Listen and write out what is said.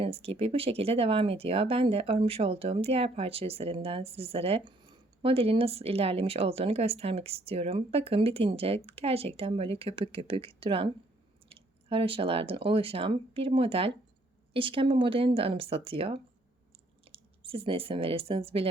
Gibi bu şekilde devam ediyor. Ben de örmüş olduğum diğer parça üzerinden sizlere modelin nasıl ilerlemiş olduğunu göstermek istiyorum. Bakın bitince gerçekten böyle köpük köpük duran haroşalardan oluşan bir model. İşkembe modelini de anımsatıyor. Siz ne isim verirsiniz bilemiyorum.